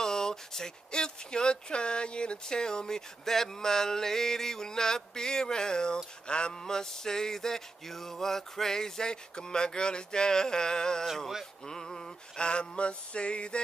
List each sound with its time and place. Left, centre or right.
0.0 s speech: centre
6.2 s male singing: left
6.6 s speech: centre
11.6 s male singing: centre